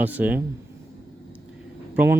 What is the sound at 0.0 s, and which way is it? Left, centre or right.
Speech, centre.